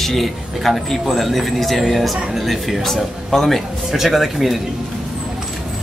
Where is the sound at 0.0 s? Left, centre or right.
Centre.